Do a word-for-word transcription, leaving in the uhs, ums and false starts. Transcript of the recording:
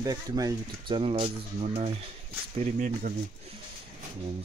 Back to my YouTube channel. आज म नयाँ एक्सपेरिमेन्ट गर्ने।